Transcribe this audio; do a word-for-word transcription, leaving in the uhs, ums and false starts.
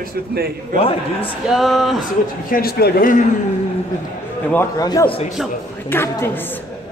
With Nate. Why, dude? Yo. This is what you can't just be like, and walk around. Yo, yo, I got this.